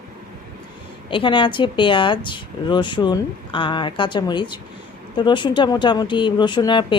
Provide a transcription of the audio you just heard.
এখানে আছে পেঁয়াজ, রসুন আর কাঁচামরিচ। তো রসুনটা মোটামুটি, রসুন আর